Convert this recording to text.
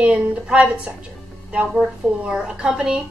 In the private sector, they'll work for a company.